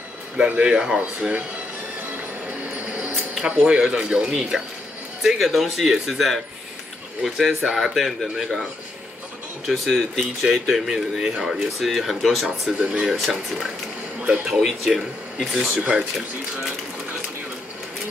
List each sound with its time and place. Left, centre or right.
0.7 s speech: centre
3.4 s speech: centre
5.2 s speech: centre
9.7 s speech: centre
11.8 s speech: centre
12.7 s speech: right
13.2 s speech: centre
14.2 s speech: centre
14.6 s speech: centre
15.8 s speech: right